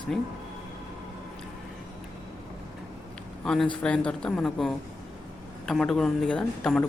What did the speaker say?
Onions fry అయిన తర్వాత మనకు టమాటో కూడా ఉంది కదా, టమాటో.